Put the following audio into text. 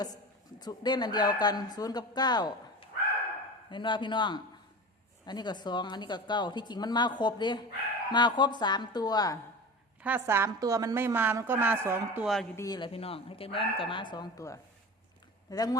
เด่นอันเดียวกัน0กับ9เห็นว่าพี่น้อง อันนี้ก็2อันนี้ก็9ที่จริงมันมาครบเด้มาครบสามตัว ถ้าสามตัวมันไม่มา มันก็มาสองตัวอยู่ดีแหละพี่น้องให้จังนั้นก็มาสองตัว แต่ถ้างว